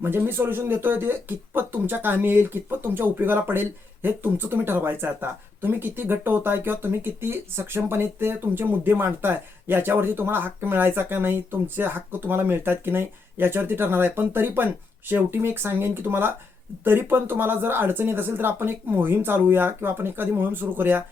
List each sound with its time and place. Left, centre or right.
0.0 s speech: right